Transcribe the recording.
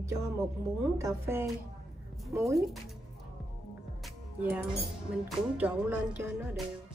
Cho một muỗng cà phê muối vào, mình cũng trộn lên cho nó đều.